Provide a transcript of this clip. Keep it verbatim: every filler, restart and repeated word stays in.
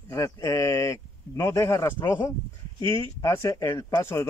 Eh, no deja rastrojo y hace el paso de